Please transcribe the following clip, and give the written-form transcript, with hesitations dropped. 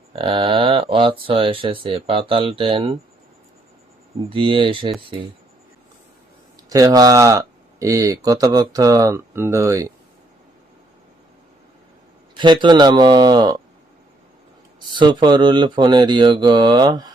ওয়াৎস এসেছে, পাতাল ট্রেন দিয়ে এসেছি। থেহা ই কথোপকথন 2। ফেতুনাম সুফরুল ফোনের যোগ।